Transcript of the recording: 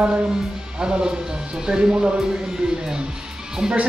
Yung analog ito. So pwede mo laruin yung NBA na yan. Compare sa